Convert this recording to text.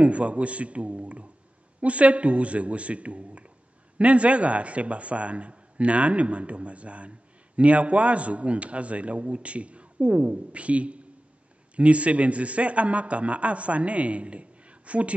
Ngemuva kwesitulo. Useduze kwesitulo. Nenze kahle bafana nani mantombazane. Niyakwazi ukungichazela ukuthi uphi. Nisebenzise amagama afanele futhi.